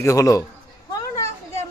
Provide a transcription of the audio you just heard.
হলো? হলো না।